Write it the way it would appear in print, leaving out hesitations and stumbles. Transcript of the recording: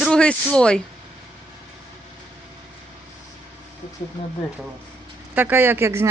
Другий слой. Тут щоб не дихало. Така як зняти.